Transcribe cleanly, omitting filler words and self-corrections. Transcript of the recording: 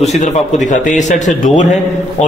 दूसरी तरफ आपको दिखाते हैं, इस साइड से डोर है और।